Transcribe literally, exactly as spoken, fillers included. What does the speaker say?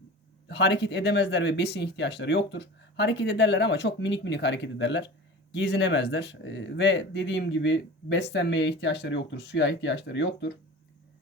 Hareket edemezler ve besin ihtiyaçları yoktur. Hareket ederler ama çok minik minik hareket ederler. Gezinemezler ve dediğim gibi beslenmeye ihtiyaçları yoktur. Suya ihtiyaçları yoktur.